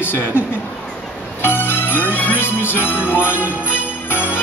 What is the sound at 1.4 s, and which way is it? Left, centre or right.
Music, left.